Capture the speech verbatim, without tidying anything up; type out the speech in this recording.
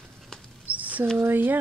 So yeah.